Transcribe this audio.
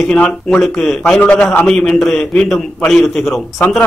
உங்களுக்கு பயனுள்ளதாக அமையும் என்று மீண்டும் வலியுறுத்துகிறோம். சந்திரா.